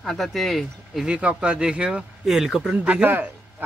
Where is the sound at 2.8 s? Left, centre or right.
Centre.